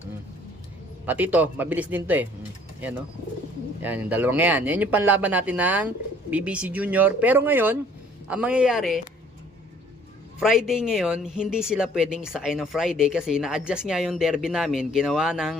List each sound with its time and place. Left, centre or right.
1.0 s speech: centre
3.8 s speech: centre
10.4 s speech: centre